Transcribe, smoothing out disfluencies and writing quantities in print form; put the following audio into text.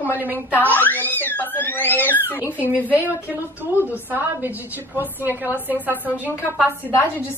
Como alimentar, e eu não sei que passarinho é esse. Enfim, me veio aquilo tudo, sabe? De tipo assim, aquela sensação de incapacidade de